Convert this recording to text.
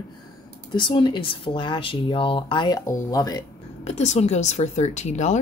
This one is flashy, y'all. I love it. But this one goes for $13.